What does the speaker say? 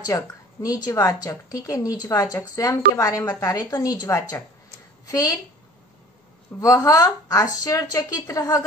निजवाचक, ठीक है, निजवाचक स्वयं के बारे में बता रहे तो निजवाचक। फिर वह आश्चर्यचकित रह